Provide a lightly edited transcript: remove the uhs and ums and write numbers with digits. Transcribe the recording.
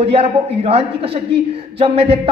Saudi अरब और Iran की कशीदगी, जब मैं देखता।